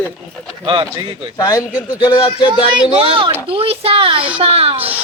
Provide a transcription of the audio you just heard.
হ্যাঁ, ঠিকই কইছিস। টাইম কিন্তু চলে যাচ্ছে 1.5 মিনিট। 2 4 5।